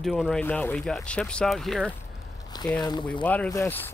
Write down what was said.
Doing right now, we got chips out here and we water this.